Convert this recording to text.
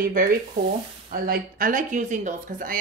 Very cool. I like using those because I